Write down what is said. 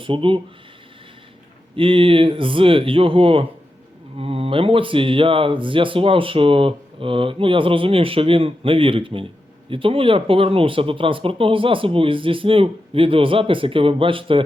Суду. І з його емоцій я з'ясував, що ну, я зрозумів, що він не вірить мені. І тому я повернувся до транспортного засобу і здійснив відеозапис, який ви бачите.